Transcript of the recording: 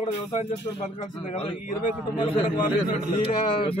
కూడా వ్యవసాయం చేసుకొని బతకాల్సిందే కదా. ఈ 20 కుటుంబాల కొరకు వాళ్ళు.